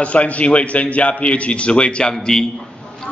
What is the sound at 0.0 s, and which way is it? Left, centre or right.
A man's voice, left.